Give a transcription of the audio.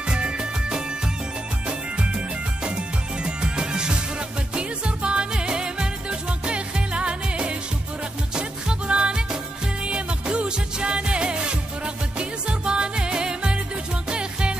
ܫܘܦܪܟ ܒܪܟܝ ܙܪܒܢܐ، ܡܪܕܘ ܓܘܢܩ̈ܐ ܚܝܠܢ̈ܐ، ܫܘܦܪܟ ܢܩܫܐ ܕܚܒܪ̈ܢܐ، ܚܠܝܐ ܡܚܕܘܫܐ ܕܫܢ̈ܐ. ܫܘܦܪܟ ܒܪܟܝ ܙܪܒܢܐ، ܡܪܕܘ ܓܘܢܩ̈ܐ ܚܝܠܢ̈ܐ،